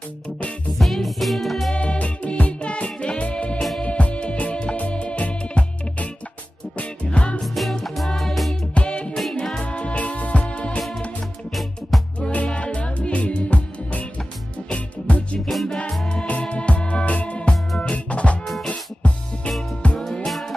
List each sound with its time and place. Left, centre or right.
0.7 s music: centre
1.8 s music: left
7.4 s music: centre
8.7 s music: left
9.1 s music: centre
9.7 s music: left
11.9 s music: centre
12.4 s music: left
15.4 s music: centre
16.3 s music: left
20.2 s music: centre